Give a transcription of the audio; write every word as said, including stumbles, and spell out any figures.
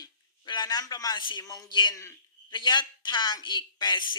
เวลานั้นประมาณสี่โมงเย็น ระยะทางอีก